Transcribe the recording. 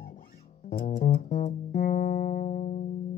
(no speech)